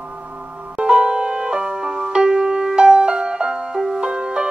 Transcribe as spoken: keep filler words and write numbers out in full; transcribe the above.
(no speech)